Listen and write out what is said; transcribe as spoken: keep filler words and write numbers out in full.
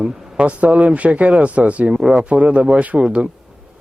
Hastalığım şeker hastasıyım. Rapora da başvurdum.